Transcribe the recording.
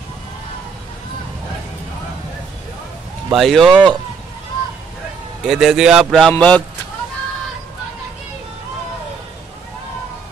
भाइयों, ये देखिए आप राम भक्त।